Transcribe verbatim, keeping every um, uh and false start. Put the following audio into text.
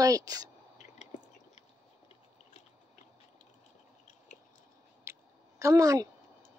Lights. Come on.